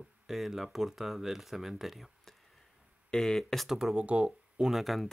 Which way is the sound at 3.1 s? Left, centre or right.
Centre.